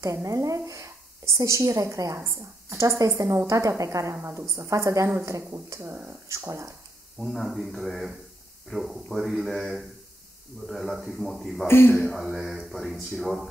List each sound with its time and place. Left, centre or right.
0.0 s speech: right
4.1 s speech: right
7.2 s speech: centre
11.6 s speech: left
12.0 s speech: centre